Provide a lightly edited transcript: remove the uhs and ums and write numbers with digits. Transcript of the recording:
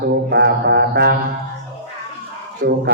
Supabhātaṃ